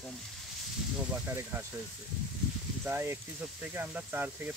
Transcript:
ঝোপ আকারে ঘাস হয়েছে, যা একটি ঝোপ থেকে আমরা 4 থেকে